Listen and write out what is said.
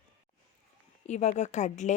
ಇವಾಗ ಕಡಲೆ.